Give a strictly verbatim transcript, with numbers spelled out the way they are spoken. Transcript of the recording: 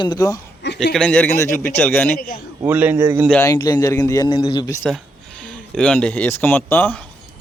ఎందుకు ఎక్కడేం జరిగిందో చూపించాలి కానీ ఊళ్ళో ఏం జరిగింది, ఆ ఇంట్లో ఏం జరిగింది, ఇవన్నీ ఎందుకు చూపిస్తా? ఇదిగోండి ఇసుక మొత్తం.